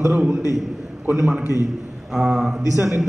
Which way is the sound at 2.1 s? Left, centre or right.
Centre.